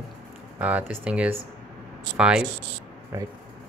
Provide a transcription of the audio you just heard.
This thing is 5, right?